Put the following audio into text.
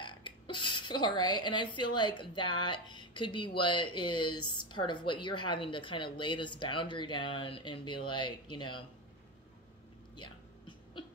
All right. And I feel like that could be what is part of what you're having to kind of lay this boundary down and be like, you know, yeah.